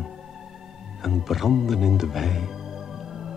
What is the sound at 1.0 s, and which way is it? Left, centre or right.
Speech, centre.